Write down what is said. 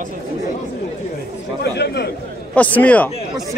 السمية.